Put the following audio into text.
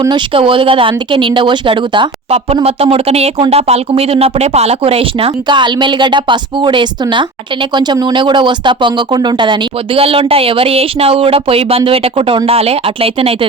ఉన్నుష్క పోదు కదా, అందుకే నిండా పోసి కడుగుతా. పప్పును మొత్తం ఉడకనియకుండా పలుకు మీద ఉన్నప్పుడే పాలకూర వేసిన. ఇంకా అల్మెల్లిగడ్డ పసుపు కూడా వేస్తున్నా. అట్లనే కొంచెం నూనె కూడా పోస్తా పొంగకుండా ఉంటదని. పొద్దుగల్లుంటా ఎవరు చేసినా కూడా పొయ్యి బంద్ పెట్టకుండా ఉండాలి, అట్లయితేనైతే.